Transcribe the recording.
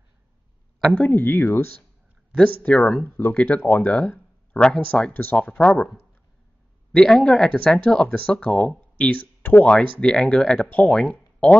I'm going to use this theorem located on the right-hand side to solve the problem. The angle at the center of the circle is twice the angle at the point on